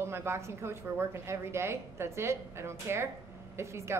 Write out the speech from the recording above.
My boxing coach, we're working every day. That's it. I don't care if he's got